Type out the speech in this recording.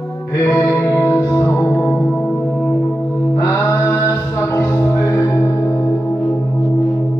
Et ils sont insatisfaits.